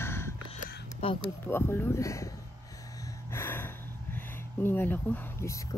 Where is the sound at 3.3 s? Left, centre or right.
Centre.